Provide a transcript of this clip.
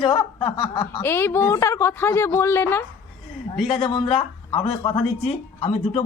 এই বউটার কথা যে বললে না। ঠিক আছে বন্ধুরা, আপনাদের কথা দিচ্ছি, আমি দুটো।